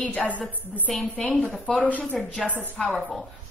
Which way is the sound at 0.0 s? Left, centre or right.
Left.